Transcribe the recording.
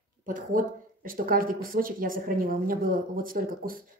Подход, что каждый кусочек я сохранила. У меня было вот столько